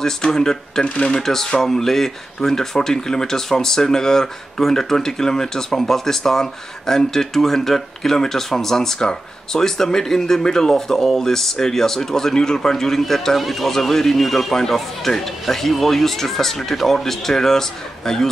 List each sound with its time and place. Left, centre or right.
0.0 s speech: centre
1.2 s speech: centre